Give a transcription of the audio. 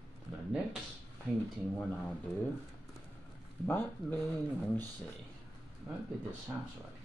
The next painting one I'll do might be, let me see, might be this house right